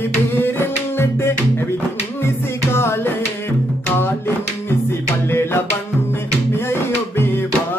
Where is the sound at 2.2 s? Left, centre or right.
Left.